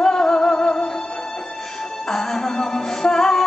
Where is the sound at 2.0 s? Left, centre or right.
Centre.